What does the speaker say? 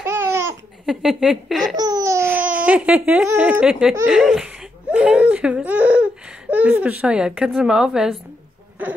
Du bist bescheuert. Kannst du mal aufessen?